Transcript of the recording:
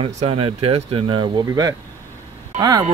Cyanide test, and we'll be back. All right, we're